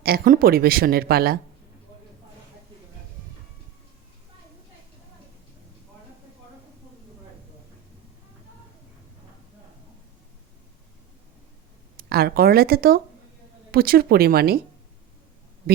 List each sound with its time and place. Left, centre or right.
0.0 s speech: right
11.9 s speech: right